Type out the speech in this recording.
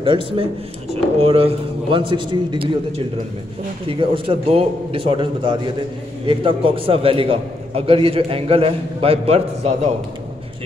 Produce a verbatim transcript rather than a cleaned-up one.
Adults में और एक सौ साठ डिग्री होते हैं चिल्ड्रन में, ठीक है। और उसके साथ दो डिसऑर्डर्स बता दिए थे, एक था कॉक्सा वैलिगा, अगर ये जो एंगल है बाय बर्थ ज़्यादा हो।